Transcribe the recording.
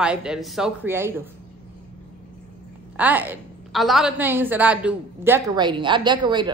Life that is so creative. A lot of things that I do decorating. I decorated.